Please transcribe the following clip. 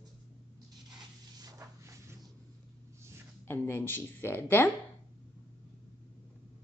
And then she fed them.